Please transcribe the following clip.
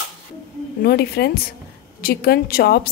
ನೋಡಿ friends, chicken chops.